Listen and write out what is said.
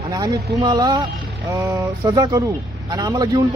आणि आम्ही तुम्हाला सजा करू आणि आम्हाला घेऊन.